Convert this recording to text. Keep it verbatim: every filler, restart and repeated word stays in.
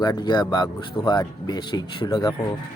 Ano niya, magustuhan, message nyo lang ako.